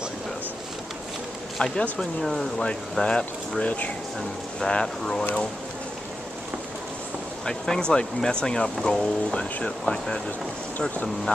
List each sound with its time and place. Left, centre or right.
1.6 s speech: centre
7.4 s speech: centre